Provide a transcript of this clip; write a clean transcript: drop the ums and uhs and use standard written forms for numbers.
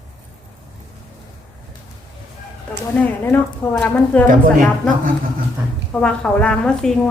ก็บ่แน่เนาะเพราะว่ามันเพื่อมันสลับเนาะ เพราะว่าเขาลางมา4 งว